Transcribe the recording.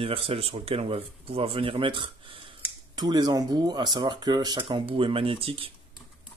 Universel sur lequel on va pouvoir venir mettre tous les embouts, à savoir que chaque embout est magnétique.